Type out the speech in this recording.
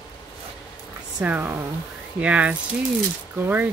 So, yeah, she's gorgeous.